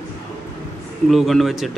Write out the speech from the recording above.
Glue gun വെച്ചിട്ട്.